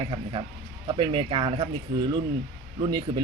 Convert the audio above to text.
ครับนะครับ ถ้าเป็นอเมริกานะครับนี่คือรุ่นนี้คือเป็น